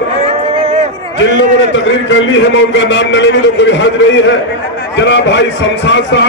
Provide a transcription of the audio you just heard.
जिन लोगों ने तकरीर कर ली है मैं उनका नाम न ले लूं तो कोई हर्ज नहीं है। जनाब भाई शमशाद साहब।